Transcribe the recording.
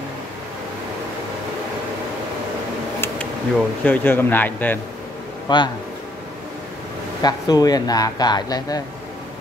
Yo, chơi cầm nại tên. Wow. Các xui là cải lên thế.